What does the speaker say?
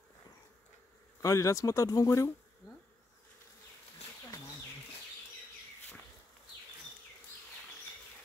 Ali, n-ați mutat vongoriu?